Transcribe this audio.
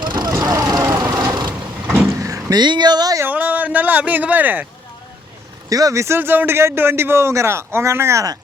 நீங்கள் தான் எவ்வளோவா இருந்தாலும் அப்படியே எங்கே பாரு, இவன் விசில் சவுண்டு கேட்டு வண்டி போகுங்கிறான் உங்கள் அண்ணங்காரன்.